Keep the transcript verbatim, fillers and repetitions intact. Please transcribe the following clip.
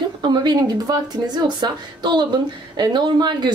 Ama benim gibi vaktiniz yoksa dolabın normal